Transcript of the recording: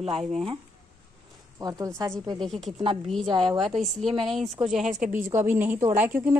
आए हुए हैं। और तुलसा जी पे देखिए कितना बीज आया हुआ है, तो इसलिए मैंने इसको जो है इसके बीज को अभी नहीं तोड़ा है, क्योंकि मैं।